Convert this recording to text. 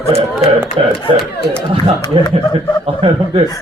예. 여러분들.